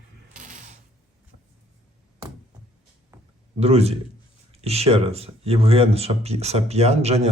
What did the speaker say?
Друзі, і ще раз, Євген Сап'ян, Женя.